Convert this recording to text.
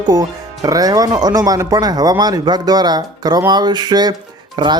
રહેવાનું અનુમાન પણ હવામાન વિભાગ દ્વારા કરવામાં આવ્યું છે.